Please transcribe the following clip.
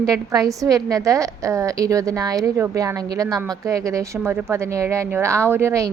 ഇതിന്റെ പ്രൈസ് വരുന്നത് 20,000 രൂപയാണെങ്കിലും നമുക്ക് ഏകദേശം ഒരു 17,500 ആ ഒരു റേഞ്ച്.